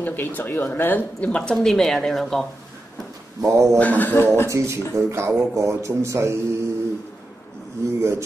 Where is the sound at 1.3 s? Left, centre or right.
Centre.